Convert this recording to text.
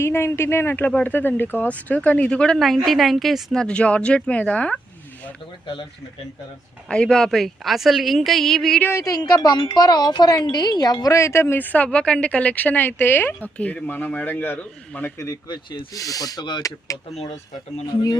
399 అట్లా పడుతుందండి కాస్ట్. కానీ ఇది కూడా 99కే ఇస్తున్నారు జార్జెట్ మీద. వాటిలో కూడా కలర్స్ ఉన్నాయి, 10 కలర్స్. అయ్యి బాబాయ్, అసలు ఇంకా ఈ వీడియో అయితే ఇంకా బంపర్ ఆఫర్ అండి. ఎవరు అయితే మిస్ అవ్వకండి కలెక్షన్ అయితే. ఓకే. ఇది మన మేడం గారు మనకి రిక్వెస్ట్ చేసి ఇది కొత్తగా కొత్త మోడల్స్ పెట్టమన్నారు.